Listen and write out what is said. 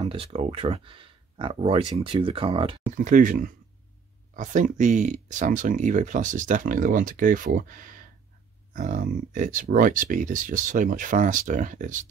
SanDisk Ultra at writing to the card. In conclusion, I think the Samsung Evo Plus is definitely the one to go for. Its write speed is just so much faster. It's